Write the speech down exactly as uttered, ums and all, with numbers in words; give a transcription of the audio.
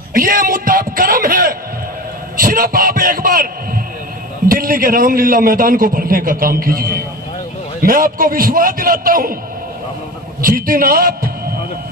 ये मुद्दा अब गर्म है। सिर्फ आप एक बार दिल्ली के रामलीला मैदान को भरने का काम कीजिए। मैं आपको विश्वास दिलाता हूं, जिस दिन आप।